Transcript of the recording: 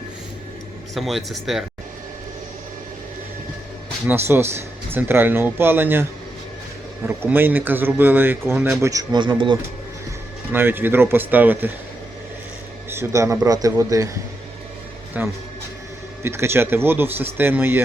Самої цистерни. Насос центрального опалення. Рукомийника зробили якого-небудь, щоб можна було навіть відро поставити сюди, набрати води. Там підкачати воду в систему є.